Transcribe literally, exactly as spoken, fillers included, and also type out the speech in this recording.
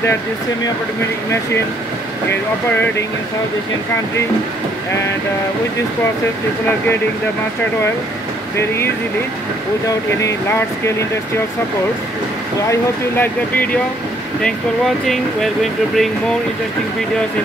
That this semi-automatic machine is operating in South Asian country, and uh, with this process people are getting the mustard oil very easily without any large scale industrial support. So I hope you like the video. Thanks for watching. We are going to bring more interesting videos in.